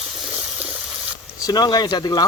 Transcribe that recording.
சின்ன வெங்காயம் சேர்த்துக்கலாம்.